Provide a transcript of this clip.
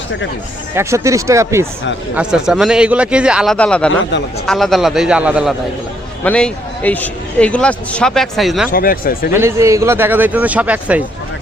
130 টাকা পিস। আচ্ছা আচ্ছা, মানে এইগুলা কি যে আলাদা আলাদা না? আলাদা আলাদা, এই যে আলাদা আলাদা এগুলা, মানে এইগুলা সব এক সাইজ না? সব এক সাইজ। মানে যে এইগুলা দেখা যাইতেছে সব এক সাইজ।